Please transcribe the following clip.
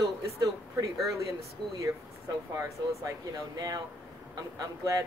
It's still pretty early in the school year so far, so it's like, you know, now I'm glad.